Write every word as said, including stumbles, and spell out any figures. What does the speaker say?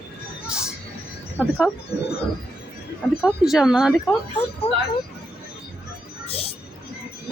Hadi kalk. Hadi kalk kucağımdan. Hadi kalk kalk kalk. Kalk.